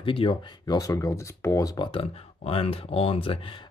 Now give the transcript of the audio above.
Video, you also got this pause button, and on the